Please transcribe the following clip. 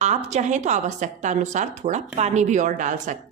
आप चाहें तो आवश्यकता अनुसार थोड़ा पानी भी और डाल सकते।